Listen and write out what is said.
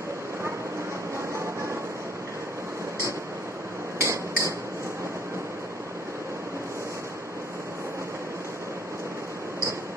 (no speech)